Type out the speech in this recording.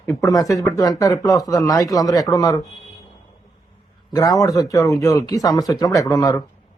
ఇప్పుడు మెసేజ్ పెడితే వెంటనే రిప్లై వస్తుంది. నాయకులు అందరూ ఎక్కడున్నారు? గ్రామ సచివాలయ ఉద్యోగులకి సమస్య వచ్చినప్పుడు ఎక్కడున్నారు?